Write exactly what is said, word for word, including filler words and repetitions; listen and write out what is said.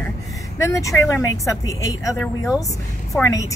Then the trailer makes up the eight other wheels for an eighteen.